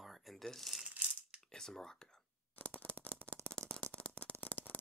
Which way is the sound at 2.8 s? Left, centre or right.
Right.